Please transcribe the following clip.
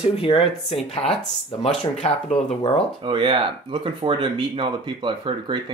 To here at St. Pat's, the mushroom capital of the world. Oh yeah, looking forward to meeting all the people. I've heard great things.